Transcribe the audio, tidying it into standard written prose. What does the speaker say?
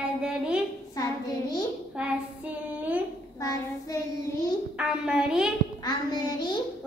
Sadri. Sadri. Wayassir li. Wayassir li. Amri. Amri.